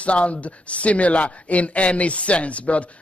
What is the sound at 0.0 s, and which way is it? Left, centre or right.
Speech, left.